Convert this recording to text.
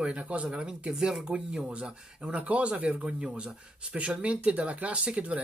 È una cosa veramente vergognosa, è una cosa vergognosa, specialmente dalla classe che dovrebbe.